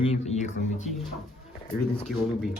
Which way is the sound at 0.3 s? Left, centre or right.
Left.